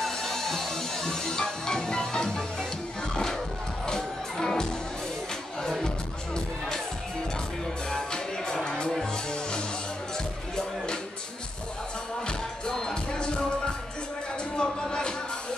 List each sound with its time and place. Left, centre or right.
0.0 s music: centre
7.9 s music: centre
12.7 s music: centre